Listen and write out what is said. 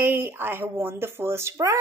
I have won the first prize.